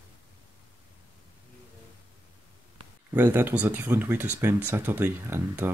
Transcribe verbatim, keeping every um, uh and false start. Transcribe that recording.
Well, that was a different way to spend Saturday, and uh,